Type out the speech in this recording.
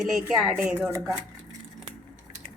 ഇതിലേക്ക് ആഡ് ചെയ്ത് കൊടുക്കാം.